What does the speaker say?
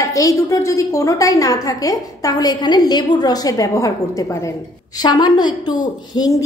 এই দুটোর যদি কোনোটাই না থাকে তাহলে এখানে লেবুর রসের ব্যবহার করতে পারেন। সামান্য একটু হিং।